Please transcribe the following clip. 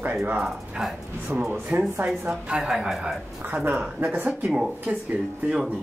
回は、その繊細さかな。なんかさっきも圭介言ったように。